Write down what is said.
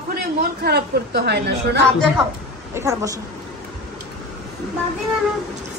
কখনোই মন খারাপ করতে হয় না সোনা। দেখো এখানে বসো।